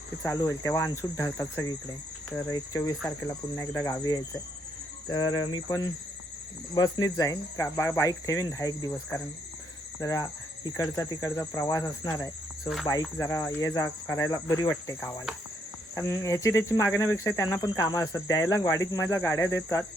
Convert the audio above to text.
ते चालू होईल तेव्हा अनसूट धरतात सगळीकडे. तर एक 24 तारखेला पुन्हा एकदा गावी यायचं आहे. तर मी पण बसनीच जाईन का बाईक ठेवीन 10 एक दिवस, कारण जरा इकडचा तिकडचा प्रवास असणार आहे. सो बाईक जरा ये जा करायला बरी वाटते गावाला, कारण ह्याची त्याची मागण्यापेक्षा त्यांना पण कामं असतात द्यायला. गाडीत मला गाड्या देतात.